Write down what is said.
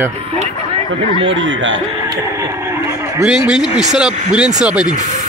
How many more do you got? We didn't set up, I think,